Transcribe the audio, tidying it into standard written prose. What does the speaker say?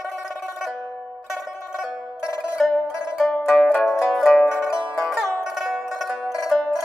(no speech)